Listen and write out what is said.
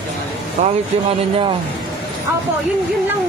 Pangit yung ano niya. Opo, yun lang.